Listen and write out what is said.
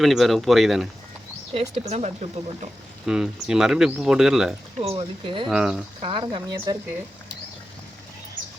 பண்ணி பாரு, உப்பு உரைக்குதானே. டேஸ்ட் இப்போ தான் பார்த்துட்டு உப்பு போட்டோம். ம், நீ மறுபடியும் உப்பு போட்டுக்கிறல. ஓ, அதுக்கு ஆ. காரம் கம்மியாக தான் இருக்குது.